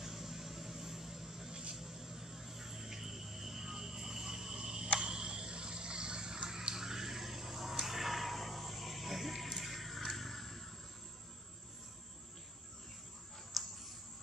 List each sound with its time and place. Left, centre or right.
0.0 s vehicle: centre
1.5 s vehicle: right
1.8 s vehicle: centre
4.9 s a sound: right; by 7.7 s centre
7.8 s music: centre
13.5 s a sound: centre